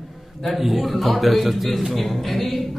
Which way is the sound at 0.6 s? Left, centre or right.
Centre.